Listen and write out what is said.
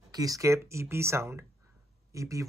Keyscape EP sound, EP